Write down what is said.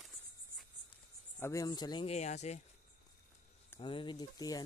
अभी हम चलेंगे यहाँ से, हमें भी दिखती है।